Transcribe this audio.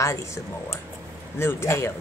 Body some more. Little tail.